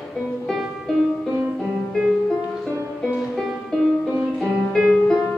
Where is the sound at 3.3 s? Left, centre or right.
Centre.